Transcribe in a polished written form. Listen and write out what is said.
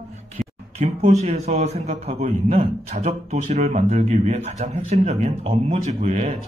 김포시에서 생각하고 있는 자족도시를 만들기 위해 가장 핵심적인 업무지구에.